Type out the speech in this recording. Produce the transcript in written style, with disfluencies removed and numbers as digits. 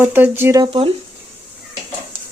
तर जिरं पण.